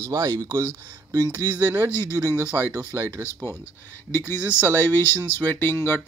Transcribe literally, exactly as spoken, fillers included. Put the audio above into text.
Why? Because to increase the energy during the fight or flight response. Decreases salivation, sweating, gut.